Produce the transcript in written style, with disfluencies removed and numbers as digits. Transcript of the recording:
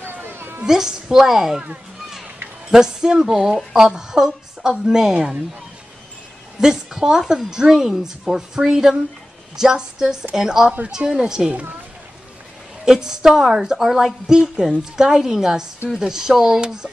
This flag, the symbol of hopes of man, this cloth of dreams for freedom, justice, and opportunity. Its stars are like beacons guiding us through the shoals.